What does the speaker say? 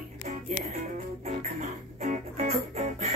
Yeah, come on.